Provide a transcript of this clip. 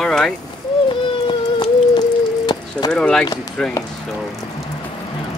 All right. Severo likes the train, so.